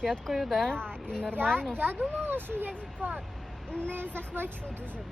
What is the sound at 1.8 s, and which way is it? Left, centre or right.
Speech, right.